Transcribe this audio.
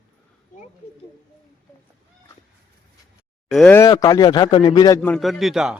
એ કાલિયા ઠાકરને બિરાજમાન કરી દીધા.